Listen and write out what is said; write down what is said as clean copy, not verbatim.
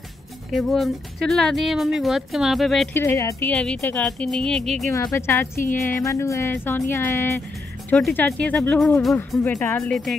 कि वो चिल्लाती है मम्मी बहुत कि वहाँ पे बैठी रह जाती है, अभी तक आती नहीं है, क्योंकि वहाँ पे चाची है, मनु है, सोनिया है, छोटी चाची है, सब लोग बैठा लेते हैं।